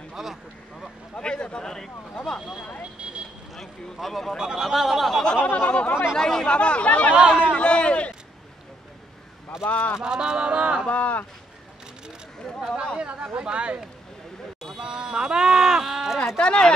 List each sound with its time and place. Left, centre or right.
0.1 s speech: centre
1.1 s a man's voice: left
3.5 s speech: centre
4.4 s speech: centre
5.4 s speech: left
6.1 s speech: centre
6.5 s a man's voice: left
9.7 s speech: left
9.9 s music: centre
10.9 s speech: left
12.9 s music: right
14.8 s sheep: right
16.3 s a man's voice: left